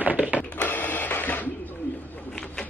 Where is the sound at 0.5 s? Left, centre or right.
Left.